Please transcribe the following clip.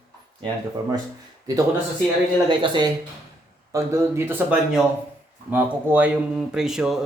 Yan, ka-farmers. Dito ko na sa CR nilagay kasi pag dito sa banyo, makukuha yung presyo.